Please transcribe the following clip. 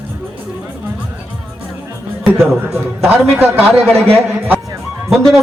ಇದ್ದರು. ಧಾರ್ಮಿಕ ಕಾರ್ಯಗಳಿಗೆ ಮುಂದಿನ.